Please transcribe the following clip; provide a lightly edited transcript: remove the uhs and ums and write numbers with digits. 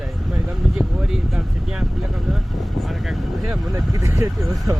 અમારે ગામ નજીક ઓરી ગામ છે, ત્યાં ફુલેકામાં મારા કાંઈક છે, મને કીધું છે.